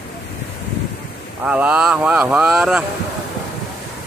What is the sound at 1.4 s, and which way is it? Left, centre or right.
Speech, centre.